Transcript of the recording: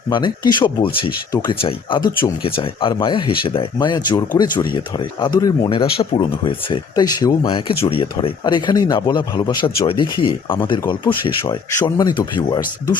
মানে কি সব বলছিস? তোকে চাই। আদর চমকে যায় আর মায়া হেসে দেয়। মায়া জোর করে জড়িয়ে ধরে। আদরের মনের আশা পূরণ হয়েছে, তাই সেও মায়াকে জড়িয়ে ধরে। আর এখানেই না বলা ভালোবাসার জয় দেখিয়ে আমাদের গল্প শেষ হয়। সম্মানিত ভিউয়ার্স,